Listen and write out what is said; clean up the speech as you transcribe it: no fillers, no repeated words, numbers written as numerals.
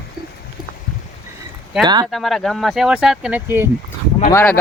ક્યાં છે તમારા ગામમાં છે વરસાદ કે નથી? અમારા.